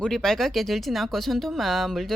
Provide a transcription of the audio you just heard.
물이 빨갛게 들진 않고 손톱만 물들.